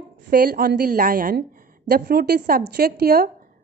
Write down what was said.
Fell on the lion. The fruit is subject here.